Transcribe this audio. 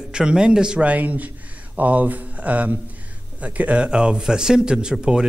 Tremendous range of symptoms reported.